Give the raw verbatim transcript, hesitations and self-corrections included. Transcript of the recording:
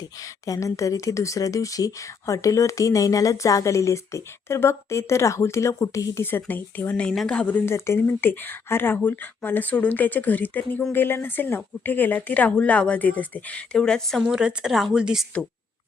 त्यानंतर इथे दुसऱ्या दिवशी हॉटेलवरती नैनाला जाग आलेली असते. तर बघते तर राहुल तिला कुठेही दिसत नाही. तेव्हा नैना घाबरून जाते आणि म्हणते, हा राहुल मला सोडून त्याच्या घरी तर निघून गेला नसेल ना, कुठे गेला? ती राहुलला आवाज देत असते. तेवढ्यात समोरच राहुल दिसतो.